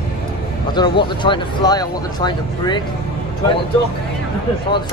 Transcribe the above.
I don't know what they're trying to fly or what they're trying to break. Trying to duck. Trying to